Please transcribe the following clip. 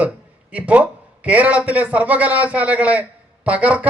ഇപ്പോ കേരളത്തിലെ സർവകലാശാലകളെ തകർക്കാൻ.